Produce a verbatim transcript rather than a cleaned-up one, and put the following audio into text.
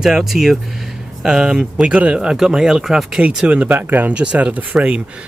Out to you. Um, we got a, I've got my Elecraft K two in the background, just out of the frame.